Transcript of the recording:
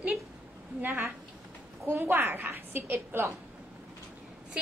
นิดๆนะคะ คุ้มกว่าค่ะ 11 กล่อง